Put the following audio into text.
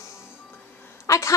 I